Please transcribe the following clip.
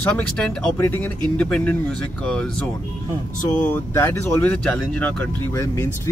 Some extent operating in independent music zone. So that is always a challenge in our country where mainstream.